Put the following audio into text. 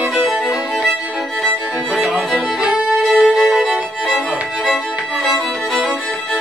You put the arms up. Oh.